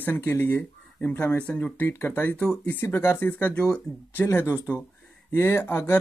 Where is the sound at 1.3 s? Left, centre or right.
Centre.